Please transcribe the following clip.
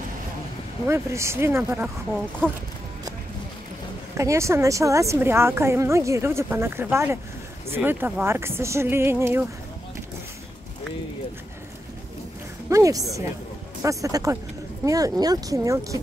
Мы пришли на барахолку. Конечно, началась мряка, и многие люди понакрывали свой товар, к сожалению. Но не все. Просто такой мелкий-мелкий.